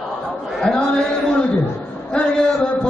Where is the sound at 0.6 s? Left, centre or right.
Centre.